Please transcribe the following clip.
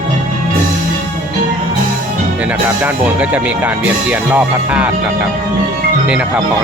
เนี่ยนะครับ ด้านบนก็จะมีการเวียนเทียนรอบพระธาตุนะครับ นี่นะครับของ